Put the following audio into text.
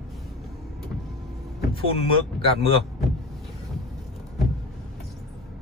Phun nước gạt mưa.